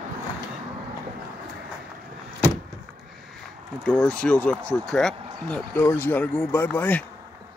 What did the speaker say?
The door seals up for crap. That door's got to go bye-bye.